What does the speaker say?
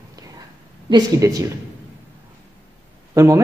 Deschideți-l. În momentul